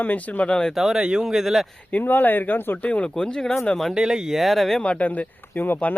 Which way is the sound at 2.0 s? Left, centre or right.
Left.